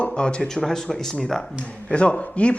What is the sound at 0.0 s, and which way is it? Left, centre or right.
Speech, centre.